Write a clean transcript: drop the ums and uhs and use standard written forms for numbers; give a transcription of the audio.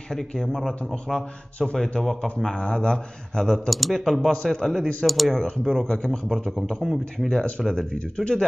تحريكه مرة أخرى سوف يتوقف مع هذا التطبيق البسيط الذي سوف يخبرك كما أخبرتكم. تقوم بتحميلها أسفل هذا الفيديو. توجد.